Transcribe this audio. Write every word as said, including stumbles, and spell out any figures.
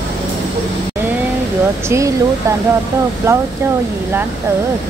Ê, vừa chỉ lú tàn ra tơ lâu cho gì lán tớ.